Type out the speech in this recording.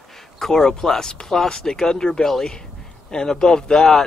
Coroplast plastic underbelly, and above that